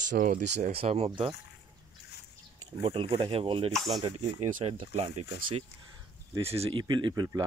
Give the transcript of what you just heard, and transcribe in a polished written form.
So this is some of the bottle gourd I have already planted inside the plant. You can see this is ipil plant.